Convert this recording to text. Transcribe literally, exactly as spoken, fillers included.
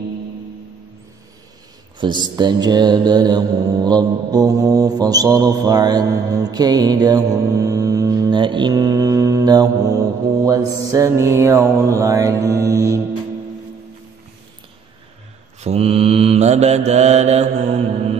فاستجاب له ربه فصرف عنه كيدهن إنه هو السميع العليم. ثم بدا لهم.